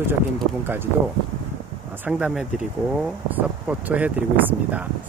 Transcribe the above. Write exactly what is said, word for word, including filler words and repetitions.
적인 부분까지도 상담해 드리고 서포트 해 드리고 있습니다.